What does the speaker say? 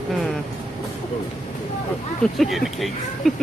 She getting the cake.